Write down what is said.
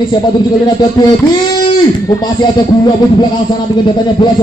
Siapa tujuh kali ada Devi. Masih ada gula di belakang sana dengan datanya bola.